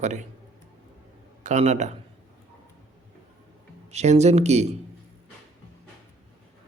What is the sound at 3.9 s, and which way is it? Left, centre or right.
Speech, right.